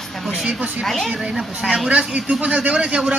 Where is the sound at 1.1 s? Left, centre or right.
Right.